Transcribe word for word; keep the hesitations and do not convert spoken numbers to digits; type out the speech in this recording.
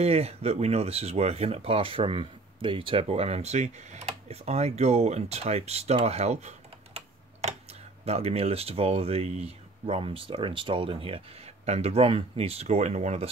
That we know this is working, apart from the Turbo M M C, if I go and type star help, that'll give me a list of all of the ROMs that are installed in here, and the ROM needs to go into one of the